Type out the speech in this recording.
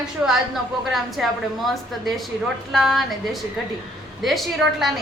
શું આજનો પ્રોગ્રામ છે આપણે મસ્ત દેશી રોટલા અને દેશી કઢી. દેશી રોટલાની.